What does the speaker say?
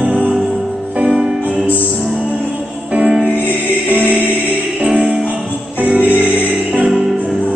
Ang saloobin, abutin ng